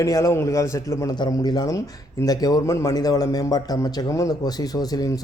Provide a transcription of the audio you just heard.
உங்களுக்காக செட்டில் பண்ண தர முடியலாலும் இந்த கவர்மெண்ட் மனிதவள மேம்பாட்டு அமைச்சகமும் இந்த கொசி சோசியல்.